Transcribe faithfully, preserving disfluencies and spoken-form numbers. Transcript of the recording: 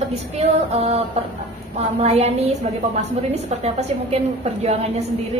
Di-spill uh, per, uh, melayani sebagai pemazmur ini seperti apa sih mungkin perjuangannya sendiri?